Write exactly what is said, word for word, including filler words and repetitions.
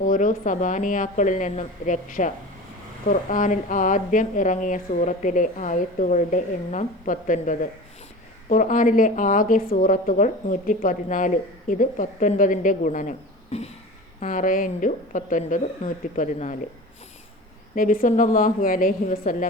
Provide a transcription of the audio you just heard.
ഓരോ സബാനിയാക്കളിൽ നിന്നും രക്ഷ. ഖുർആനിൽ ആദ്യം ഇറങ്ങിയ സൂറത്തിലെ ആയത്തുകളുടെ എണ്ണം പത്തൊൻപത്. ഖുർആനിലെ ആകെ സൂറത്തുകൾ നൂറ്റി പതിനാല്. ഇത് പത്തൊൻപതിന്റെ ഗുണനം ആറ് ഇൻറ്റു പത്തൊൻപത് നൂറ്റി പതിനാല്. നബി സല്ലല്ലാഹു അലൈഹി വസല്ലം.